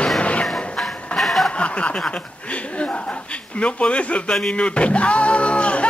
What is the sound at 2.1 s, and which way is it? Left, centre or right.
Chuckle, left.